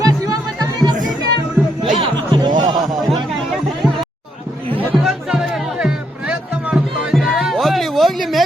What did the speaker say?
ಹೋಗ್ಲಿ ಹೋಗ್ಲಿ.